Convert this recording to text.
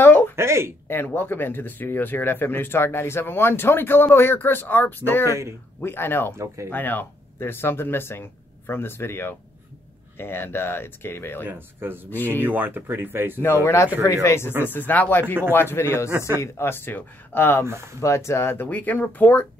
Hey! And welcome into the studios here at FM News Talk 97.1. Tony Colombo here, Chris Arps there. No Katie. I know. No Katie. I know. There's something missing from this video, and it's Katie Bailey. Yes, because me and you aren't the pretty faces. No, we're not the pretty faces. This is not why people watch videos, to see us two. But the Weekend Report